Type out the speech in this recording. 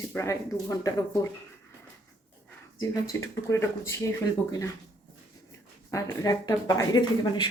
প্রায় 2 ঘন্টার ওপর। যে ভাবছি টুকটুক করে এটা গুছিয়ে ফেলবো কিনা। আর র্যাকটা বাইরে থেকে মানে।